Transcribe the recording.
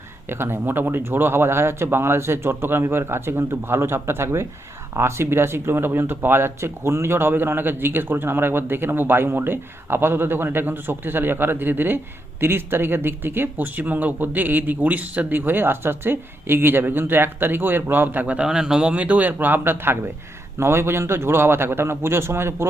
এখানে মোটামুটি ঝোড়ো হাওয়া দেখা যাচ্ছে। বাংলাদেশের চট্টগ্রাম বিভাগের কাছে কিন্তু ভালো ঝাপটা থাকবে, 80-82 কিলোমিটার পর্যন্ত পাওয়া যাচ্ছে। ঘূর্ণিঝড় হবে কিনা অনেকে জিজ্ঞেস করেছেন, আমরা একবার দেখে নেবো বায়ু মোডে। আপাতত দেখুন এটা কিন্তু শক্তিশালী আকারে ধীরে ধীরে 30 তারিখের দিক থেকে পশ্চিমবঙ্গের উপর দিয়ে এই দিক উড়িষ্যার দিক হয়ে আস্তে আস্তে এগিয়ে যাবে, কিন্তু 1 তারিখেও এর প্রভাব থাকবে, তার মানে নবমীতেও এর প্রভাবটা থাকবে। নবমী পর্যন্ত ঝোড়ো হাওয়া থাকবে, তার মানে পুজোর সময় পুরো।